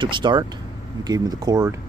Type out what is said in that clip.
Took start, gave me the cord.